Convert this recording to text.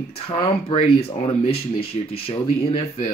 Tom Brady is on a mission this year to show the NFL.